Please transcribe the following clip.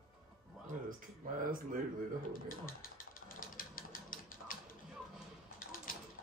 I just kicked my ass literally the whole game.